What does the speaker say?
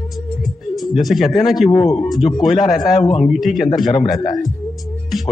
जैसे कहते हैं ना कि वो जो कोयला रहता है वो अंगीठी के अंदर गर्म रहता है।